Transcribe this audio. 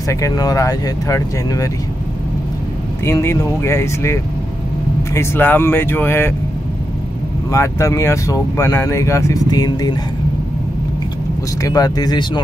Second और आज है 3 जनवरी। 3 दिन हो गया, इसलिए इस्लाम में जो है मातम या शोक बनाने का सिर्फ 3 दिन है। उसके बाद this is not.